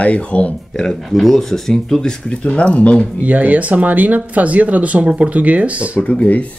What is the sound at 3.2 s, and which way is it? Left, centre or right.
Speech, right.